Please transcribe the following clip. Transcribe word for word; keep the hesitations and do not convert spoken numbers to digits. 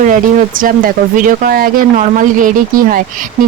Ready হচ্ছিলাম। দেখো, video করার আগে নর্মালি রেডি কি হয়।